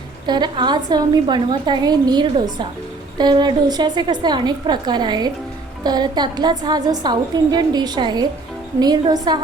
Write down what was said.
तर आज मी बनवत आहे नीर डोसा. तर डोशाचे कसे अनेक प्रकार आहेत, तर त्यातलाच हा जो south Indian dish आहे नीर डोसा.